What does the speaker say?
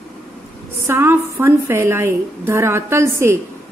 सांप फन फैलाए धरातल से।